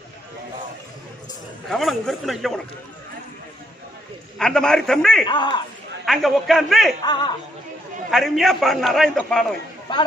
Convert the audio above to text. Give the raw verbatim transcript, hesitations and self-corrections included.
கவனம் இங்க இருக்கணும் ஐயா உனக்கு. அந்த மாதிரி தம்பி அங்க உட்கார்ந்து அருமையா பாடினாரா இந்த பாடலை.